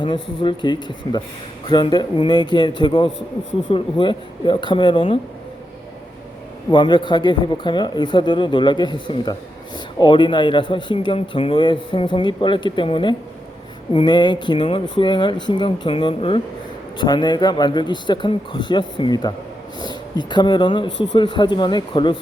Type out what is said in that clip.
하는 수술을 계획했습니다. 그런데 우뇌 제거 수술 후에 카메론은 완벽하게 회복하며 의사들을 놀라게 했습니다. 어린아이라서 신경 경로의 생성이 빨랐기 때문에 우뇌의 기능을 수행할 신경 경로를 좌뇌가 만들기 시작한 것이었습니다. 이 카메론은 수술 4주 만에 걸을 수